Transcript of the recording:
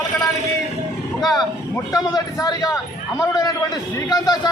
పలకడానికి ఒక మొట్టమొదటిసారిగా అమరుడైనటువంటి శ్రీకాంతాచారి.